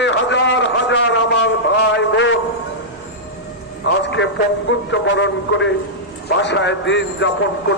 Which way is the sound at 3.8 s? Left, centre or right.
Left.